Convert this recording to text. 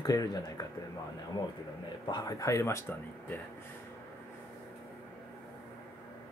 くれるんじゃないかって、まあね、思うけどね、やっぱ入れましたね、行って。